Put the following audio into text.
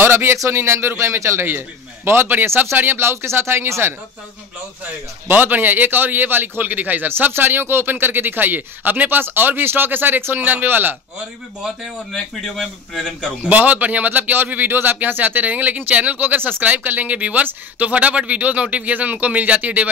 और अभी 199 रुपए में चल रही है। बहुत बढ़िया, सब साड़ियां ब्लाउज के साथ आएंगी सर? सब में ब्लाउज आएगा। बहुत बढ़िया। एक और ये वाली खोल के दिखाइए सर, सब साड़ियों को ओपन करके दिखाइए। अपने पास और भी स्टॉक है सर 199 वाला? और भी बहुत है, और नेक्स्ट वीडियो में प्रेजेंट करूंगा। बहुत बढ़िया, मतलब कि और भी वीडियोस आपके यहाँ से आते रहेंगे। लेकिन चैनल को अगर सब्सक्राइब कर लेंगे व्यूवर्स तो फटाफट वीडियोस नोटिफिकेशन उनको मिल जाती है डे।